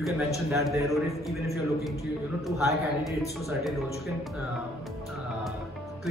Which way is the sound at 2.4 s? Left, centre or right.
Centre.